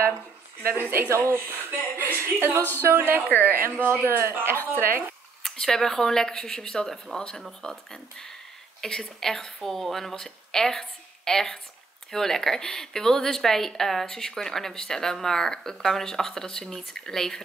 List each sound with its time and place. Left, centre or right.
0.7 s speech: right
1.1 s speech: right
1.5 s speech: right
2.9 s speech: right
3.3 s a woman's voice: left
3.7 s speech: right
5.4 s a woman's voice: centre